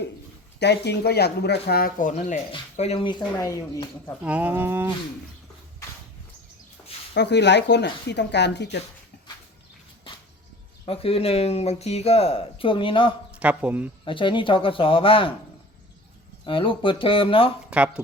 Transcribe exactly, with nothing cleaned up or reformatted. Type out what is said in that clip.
ใจจริงก็อยากดูราคาก่อนนั่นแหละ ก็ยังมีข้างในอยู่อีกนะครับ อ๋อ ที่ก็คือหลายคนอ่ะ ที่ต้องการที่จะ ก็คือหนึ่งบางทีก็ช่วงนี้เนาะ ครับผม ใช้หนี้ธกสบ้างอ่าลูกเปิดเทอมเนาะ ครับถูก